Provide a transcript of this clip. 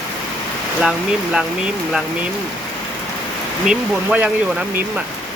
ลังมิมลังมิมลังมิม มิมผมก็ยังอยู่นะมิมอ่ะ